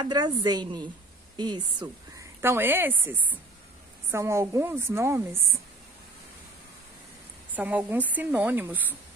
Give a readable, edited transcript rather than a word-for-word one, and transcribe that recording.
Dracaena, isso. Então, esses são alguns nomes, são alguns sinônimos.